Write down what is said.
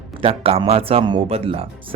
त्या कामाचा मोबदला.